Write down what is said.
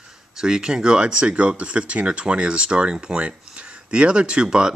So you can go, I'd say go up to 15 or 20 as a starting point. The other two buttons